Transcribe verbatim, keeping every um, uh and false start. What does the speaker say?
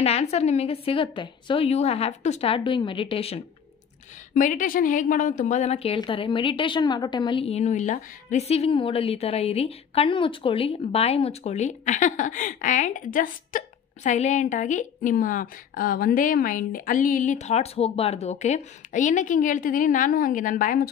Answer ನಿಮಗೆ ಸಿಗುತ್ತೆ. So you have to start doing meditation. Meditation ಹೇಗೆ ಮಾಡೋದು ತುಂಬ ಜನ ಕೇಳ್ತಾರೆ. ಮೆಡಿಟೇಷನ್ ಮಾಡೋ ಟೈಮಲ್ಲಿ ಏನೂ ಇಲ್ಲ, ರಿಸೀವಿಂಗ್ ಮೋಡಲ್ಲಿ ಈ ಥರ ಇರಿ, ಕಣ್ಣು ಮುಚ್ಕೊಳ್ಳಿ, ಬಾಯಿ ಮುಚ್ಕೊಳ್ಳಿ, ಆ್ಯಂಡ್ ಜಸ್ಟ್ ಸೈಲೆಂಟಾಗಿ ನಿಮ್ಮ ಒಂದೇ ಮೈಂಡ್, ಅಲ್ಲಿ ಇಲ್ಲಿ ಥಾಟ್ಸ್ ಹೋಗಬಾರ್ದು. ಓಕೆ, ಏನಕ್ಕೆ ಹಿಂಗೆ ಹೇಳ್ತಿದ್ದೀನಿ, ನಾನು ಹಾಗೆ ನಾನು ಬಾಯಿ ಮುಚ್ಕೊಂಡು.